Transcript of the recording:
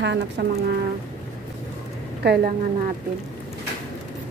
Hanap sa mga kailangan natin.